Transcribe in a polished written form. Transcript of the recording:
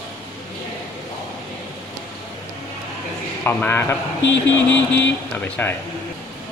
ต่อมาครับฮีฮีฮีฮีไม่ใช่